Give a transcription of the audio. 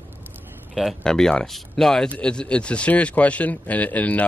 Okay. And be honest. No, it's a serious question, and